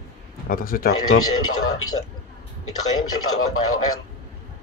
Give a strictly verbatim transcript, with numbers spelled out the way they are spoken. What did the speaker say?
Atasnya cakep. Itu bisa dicopot bisa. Itu kayaknya bisa dicopot. P L N.